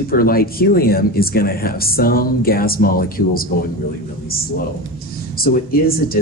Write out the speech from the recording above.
Superlight helium is going to have some gas molecules going really, really slow. So it is a